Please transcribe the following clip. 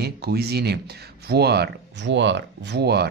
Cuisiner. Voir, voir, voir.